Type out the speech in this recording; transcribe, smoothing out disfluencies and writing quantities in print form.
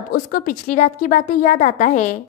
उसको पिछली रात की बातें याद आता है।